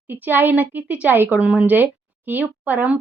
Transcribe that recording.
तिची आई नक्कीच तिच्या आईकडून, म्हणजे ही.